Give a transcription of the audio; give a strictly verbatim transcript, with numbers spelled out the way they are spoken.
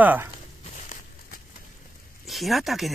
は、平竹。